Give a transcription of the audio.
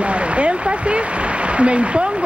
Énfasis, me impongo.